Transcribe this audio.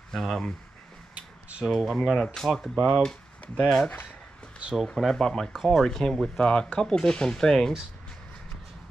So I'm gonna talk about that. So when I bought my car, it came with a couple different things.